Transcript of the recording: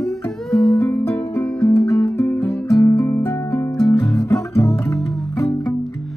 (no speech)